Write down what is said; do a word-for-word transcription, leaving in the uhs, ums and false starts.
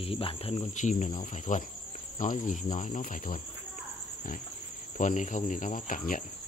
Thì bản thân con chim là nó phải thuần, nói gì thì nói, nó phải thuần. Đấy. Thuần hay không thì các bác cảm nhận.